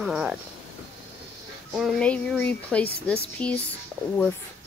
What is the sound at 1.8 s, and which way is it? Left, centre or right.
Speech, centre.